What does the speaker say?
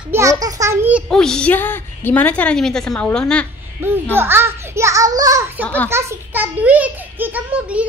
Di atas langit. Oh iya, gimana caranya minta sama Allah, Nak? Berdoa, ya Allah, cepat kasih kita duit, kita mau beli.